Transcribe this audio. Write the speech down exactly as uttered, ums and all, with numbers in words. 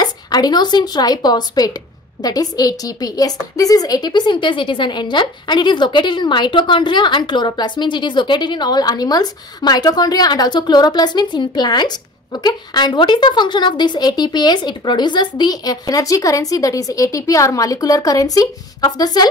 Adenosine triphosphate, that is A T P. Yes, this is A T P synthase. It is an enzyme and it is located in mitochondria and chloroplast. Means it is located in all animals, mitochondria and also chloroplast means in plants. Okay, and what is the function of this A T P ase? It produces the energy currency, that is A T P or molecular currency of the cell.